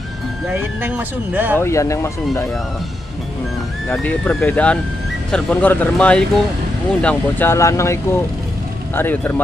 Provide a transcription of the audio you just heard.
Ya Neng Mas Sunda. Oh iya, Neng Mas Sunda ya. Jadi perbedaan Cirebon karo Dermayu iku ngundang bocah lanang iku ari.